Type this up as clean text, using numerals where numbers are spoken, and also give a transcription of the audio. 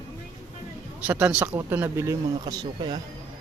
Sa Tanza ko ito nabili mga kasuke ha.